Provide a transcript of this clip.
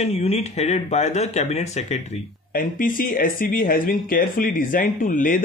Unit headed by the Cabinet Secretary. NPCSCB has been carefully designed to lay